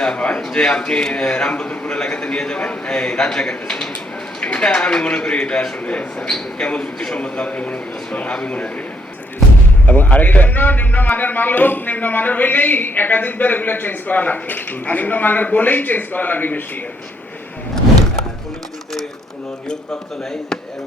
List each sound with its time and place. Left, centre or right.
0.0 s a man's voice: left
6.2 s a man's voice: centre
7.2 s a man's voice: left
8.3 s a man's voice: left
9.8 s a man's voice: left